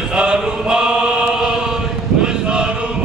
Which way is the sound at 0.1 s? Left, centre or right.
Centre.